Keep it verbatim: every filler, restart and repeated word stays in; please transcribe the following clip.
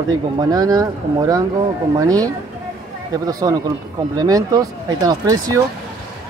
Con banana, con morango, con maní. Después son los complementos. Ahí están los precios.